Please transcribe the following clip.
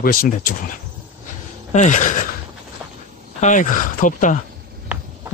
보겠습니다. 이쪽으로는. 아이고, 아이고, 덥다.